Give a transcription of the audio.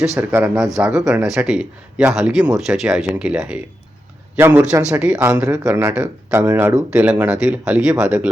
सरकारांना जागं करण्यासाठी या हलगी मोर्चाचे आयोजन केले आहे. या मोर्चांसाठी आंध्र, कर्नाटक, तामिळनाडू, तेलंगणातील हलगी वादक.